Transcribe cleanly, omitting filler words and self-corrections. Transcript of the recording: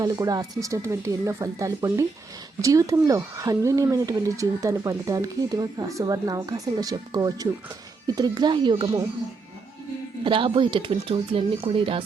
కూడా ఆశించినటువంటి ఎన్నో ఫలితాలు పొంది జీవితంలో అన్యోన్యమైనటువంటి జీవితాన్ని పొందడానికి ఇది ఒక సువర్ణ అవకాశంగా చెప్పుకోవచ్చు. ఈ త్రిగ్రహ యోగము రాబోయేటటువంటి రోజులన్నీ కూడా ఈ రాశి.